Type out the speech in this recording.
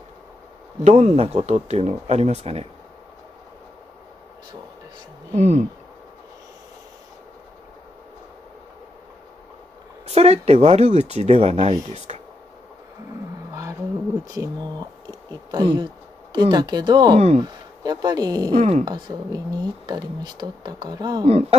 どんなことっていうのありますかね？そうですね。うん。それって悪口ではないですか？悪口もいっぱい言ってたけど、やっぱり遊びに行ったりもしとったから。うん。